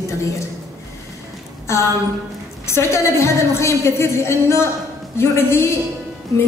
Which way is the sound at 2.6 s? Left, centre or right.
Left.